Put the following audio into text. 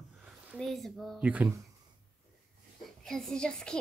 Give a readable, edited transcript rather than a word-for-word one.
These are boring. You can. Because you just keep.